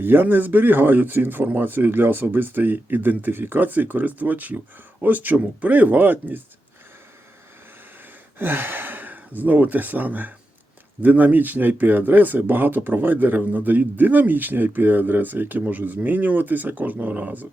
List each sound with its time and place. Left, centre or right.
0.0 s speech: right
8.4 s speech: right